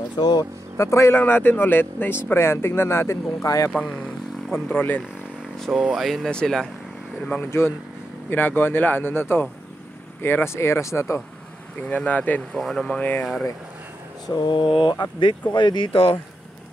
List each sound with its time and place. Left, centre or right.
0.1 s speech: left
0.7 s speech: left
1.2 s speech: left
3.4 s speech: left
3.7 s speech: centre
5.7 s speech: centre
7.5 s speech: left
11.8 s speech: centre
12.5 s speech: centre
14.2 s speech: left